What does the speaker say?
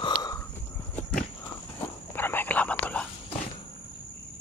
Para may kalaman, tol, ha.